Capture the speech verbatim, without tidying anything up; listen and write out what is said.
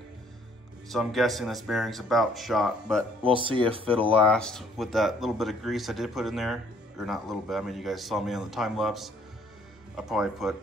So I'm guessing this bearing's about shot, but we'll see if it'll last with that little bit of grease I did put in there. Or not a little bit, I mean, you guys saw me on the time lapse. I probably put